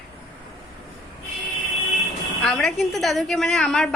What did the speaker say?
আমরা কিন্তু দাদুকে মানে আমার।